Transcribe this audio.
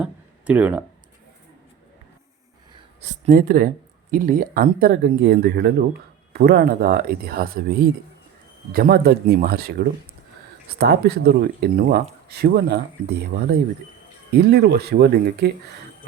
ತಿಳಿಯೋಣ. ಸ್ನೇಹಿತರೆ, ಇಲ್ಲಿ ಅಂತರಗಂಗೆ ಎಂದು ಹೇಳಲು ಪುರಾಣದ ಇತಿಹಾಸವೇ ಇದೆ. ಜಮದಗ್ನಿ ಮಹರ್ಷಿಗಳು ಸ್ಥಾಪಿಸಿದರು ಎನ್ನುವ ಶಿವನ ದೇವಾಲಯವಿದೆ. ಇಲ್ಲಿರುವ ಶಿವಲಿಂಗಕ್ಕೆ.